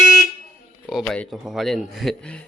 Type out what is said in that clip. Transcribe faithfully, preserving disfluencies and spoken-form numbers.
ও ভাই, তো হরেন।